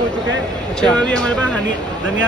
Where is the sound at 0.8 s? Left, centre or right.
Centre.